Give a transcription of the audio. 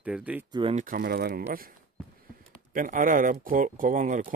Güvenlik kameralarım var. Ben ara ara bu kovanları